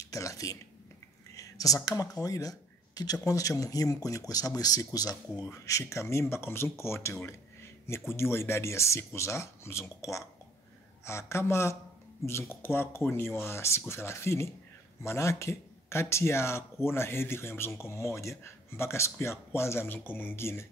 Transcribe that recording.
30. Sasa kama kawaida, kitu cha kwanza cha muhimu kwenye kuhesabu siku za kushika mimba kwa mzunguko wote ule ni kujua idadi ya siku za mzunguko wako. Kama mzunguko wako ni wa siku 30, manake kati ya kuona hedhi kwenye mzunguko mmoja mpaka siku ya kwanza ya mzunguko mwingine.